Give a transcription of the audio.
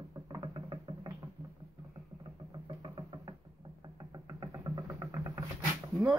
No.